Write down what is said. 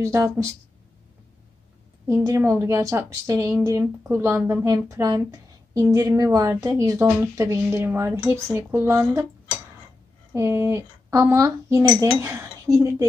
%60 indirim oldu. Gerçi 60 TL indirim kullandım. Hem Prime indirimi vardı. %10'luk da bir indirim vardı. Hepsini kullandım. Ama yine de.